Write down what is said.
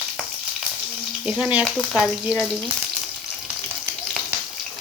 এখানে একটু কালজিরা দিব।